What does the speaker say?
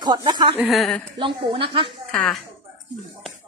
ขดนะคะ ลงปูนะคะ ค่ะ